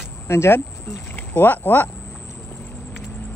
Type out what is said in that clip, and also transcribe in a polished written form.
Nandyan? Kuha, kuha.